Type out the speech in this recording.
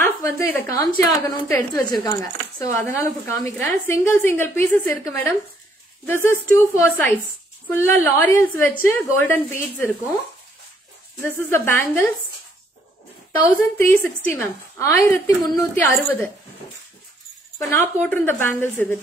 வந்து இதை காமிச்சே ஆகணும்ட்டு எடுத்து வச்சிருக்காங்க. சோ அதனால இப்ப காமிக்கிறேன். Single single pieces இருக்கு madam. This is 2-4 size. ஃபுல்லா லாரியல்ஸ் வச்சு கோல்டன் பீட்ஸ் இருக்கும். This is the bangles. 1360 ma'am. 1360. இப்ப நான் போட்டிருந்த பேங்கிள்ஸ் இது.